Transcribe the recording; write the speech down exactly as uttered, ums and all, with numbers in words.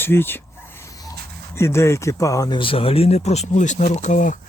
Світь. І деякі пагони взагалі не проснулись на рукавах.